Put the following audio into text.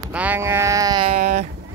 Đang.